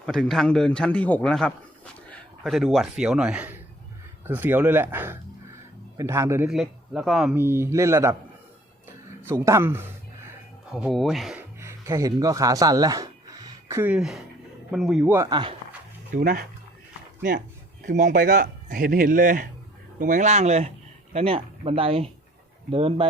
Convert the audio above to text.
มาถึงทางเดินชั้นที่6แล้วนะครับ ก็จะดูหวัดเสียวหน่อย คือเสียวเลยแหละ เป็นทางเดินเล็กๆ แล้วก็มีเล่นระดับ สูงต่ำโอ้โห แค่เห็นก็ขาสั่นแล้ว คือ มันหวิวอะดูนะ เนี่ย คือมองไปก็เห็นเลย ลงไปข้างล่างเลย แล้วเนี่ย บันได เดินไป